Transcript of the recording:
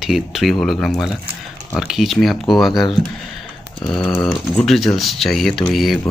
3 hologram वाला। और खींच में आपको अगर गुड रिजल्ट्स चाहिए तो ये।